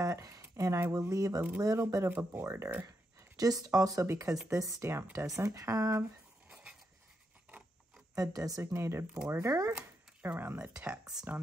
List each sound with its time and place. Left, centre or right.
0.0 s speech: right
1.1 s speech: right
2.0 s speech: right
6.5 s dog: centre
8.1 s speech: right
8.7 s speech: right
10.4 s speech: right
10.9 s speech: centre